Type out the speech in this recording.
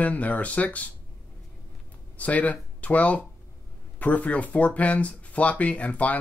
There are 6. SATA 12. Peripheral 4 pins, floppy, and finally.